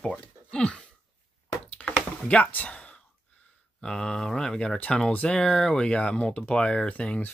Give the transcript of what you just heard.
Board. We got, all right, we got our tunnels there. We got multiplier things.